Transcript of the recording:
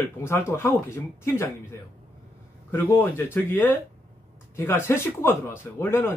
봉사활동을 하고 계신 팀장님이세요. 그리고 이제 저기에 걔가 새 식구가 들어왔어요. 원래는.